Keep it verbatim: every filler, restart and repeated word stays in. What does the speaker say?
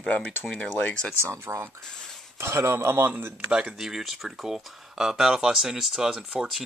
But I'm between their legs. That sounds wrong. But um, I'm on the back of the D V D, which is pretty cool. Uh, Battle for Los Angeles twenty fourteen.